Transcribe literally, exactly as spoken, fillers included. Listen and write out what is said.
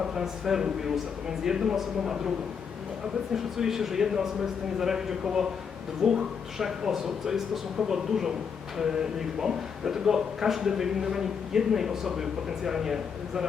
Transferu wirusa pomiędzy jedną osobą a drugą. No, obecnie szacuje się, że jedna osoba jest w stanie zarazić około dwóch, trzech osób, co jest stosunkowo dużą e, liczbą, dlatego każde wyeliminowanie jednej osoby potencjalnie zarażonej.